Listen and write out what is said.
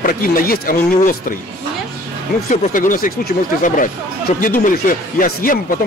Противно есть, а он не острый. Нет? Ну все, просто говорю, на всякий случай можете забрать. Чтоб не думали, что я съем, а потом.